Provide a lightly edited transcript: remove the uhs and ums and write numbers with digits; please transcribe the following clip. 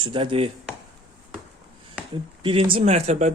Kürsüdədir. Birinci mərtəbə.